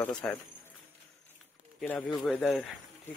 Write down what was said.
था शायद, लेकिन अभी वेदर ठीक।